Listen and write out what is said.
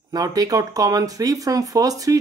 Now take out common 3 from first three